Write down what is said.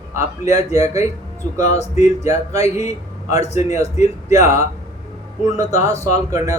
आपल्या ज्या काही चुका असतील, ज्या काही अडचणी असतील, त्या पूर्णतः सॉल्व करण्यास.